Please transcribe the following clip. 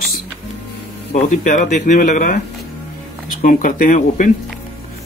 बहुत ही प्यारा देखने में लग रहा है। इसको हम करते हैं ओपन।